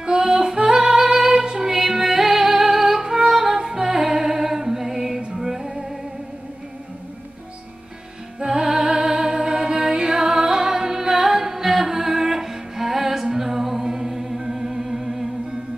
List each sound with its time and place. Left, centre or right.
0.0 s female singing: right
1.7 s music: centre
3.0 s music: right
8.5 s music: right